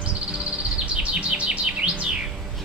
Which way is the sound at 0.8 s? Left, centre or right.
Right.